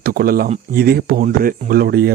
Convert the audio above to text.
கொள்ளலாம். இதே போன்று உங்களுடைய